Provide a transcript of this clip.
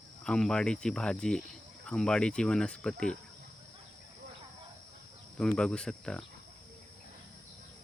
आंबाडीची भाजी, आंबाडीची वनस्पती तुम्ही बघू शकता.